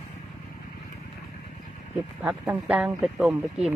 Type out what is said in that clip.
เก็บผักต่างๆ ไปต้มไปจิ้ม